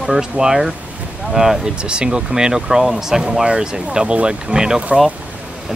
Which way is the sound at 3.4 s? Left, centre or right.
Right.